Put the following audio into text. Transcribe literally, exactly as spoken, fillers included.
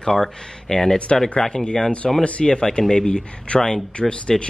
Car, and it started cracking again. So I'm gonna see if I can maybe try and drift stitch.